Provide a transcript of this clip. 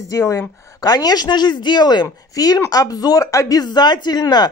Сделаем. Конечно же, сделаем. Фильм, обзор обязательно.